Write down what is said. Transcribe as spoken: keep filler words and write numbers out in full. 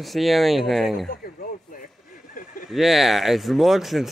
See anything. Fucking road flare. Yeah, it looks and